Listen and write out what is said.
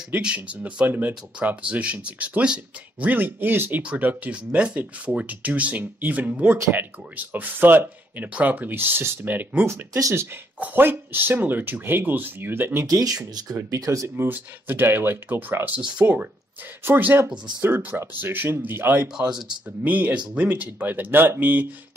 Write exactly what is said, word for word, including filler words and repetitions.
Contradictions in the fundamental propositions explicit really is a productive method for deducing even more categories of thought in a properly systematic movement. This is quite similar to Hegel's view that negation is good because it moves the dialectical process forward. For example, the third proposition, the I posits the me as limited by the not me,